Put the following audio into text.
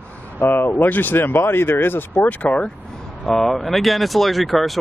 Luxury sedan body, there is a sports car. And again, it's a luxury car, so